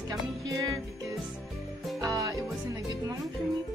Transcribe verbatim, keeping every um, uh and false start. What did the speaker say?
Coming here because uh, it wasn't a good moment for me.